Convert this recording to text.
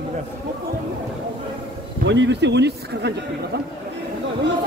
Ойнай берсе, ойнайсыз, қырған жоқпын, братан.